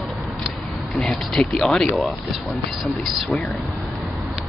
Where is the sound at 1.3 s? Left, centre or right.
Centre.